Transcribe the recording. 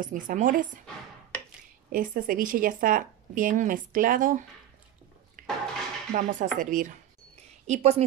Mis amores, este ceviche ya está bien mezclado. Vamos a servir. Y pues mis